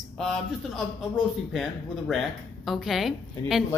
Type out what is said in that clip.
Just a roasting pan with a rack. Okay. And you